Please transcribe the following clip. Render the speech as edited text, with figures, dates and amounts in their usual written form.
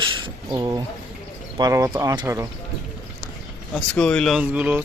ও পারাবত 18। আজকে ওই লঞ্চগুলো।